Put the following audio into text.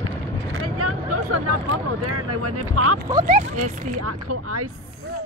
And young, those are not bubble. They're like when they pop, it's the cold ice.